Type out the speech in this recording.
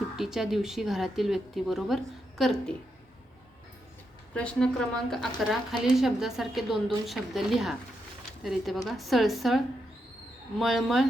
सुट्टीच्या दिवशी घरातील व्यक्तीबरोबर करते. प्रश्न क्रमांक 11, खालील शब्दासारखे दोन दोन शब्द लिहा. तर इथे बघा, सळसळ, मळमळ.